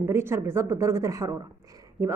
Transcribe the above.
Temperature، بيظبط درجه الحرارة. يبقى.